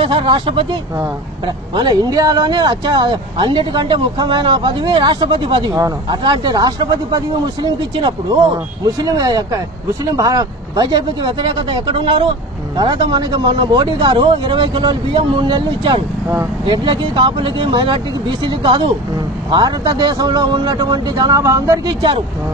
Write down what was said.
Sir రాష్ట్రపతి? మన ఇండియాలోనే అన్నిటికంటే ముఖ్యమైన పదవి రాష్ట్రపతి పదవి. అట్లాంటి రాష్ట్రపతి పదవి ముస్లింకి ఇచ్చినప్పుడు ముస్లిం బీజేపీకి వ్యతిరేకత ఎక్కడున్నారు? తర్వాత మనకి మొన్న మోడీ గారు 20 కిలోల బియ్యం 3 నెలలు ఇచ్చారు. రెడ్లకి, కాపులకి, మైనార్టీకి, బీసీలకి కాదు, భారతదేశంలో ఉన్నటువంటి జనాభా అందరికీ ఇచ్చారు.